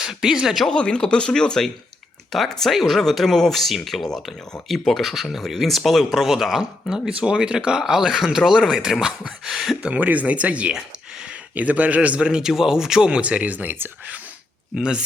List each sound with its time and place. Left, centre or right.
0.0 s speech: centre
0.6 s speech: centre
7.1 s speech: centre
9.9 s a man's voice: right
14.8 s speech: centre